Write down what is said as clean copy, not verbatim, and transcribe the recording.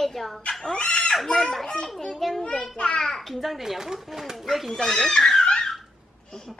어? 엄마 맛이 된장되죠. 긴장되냐고? 응. 왜 긴장돼?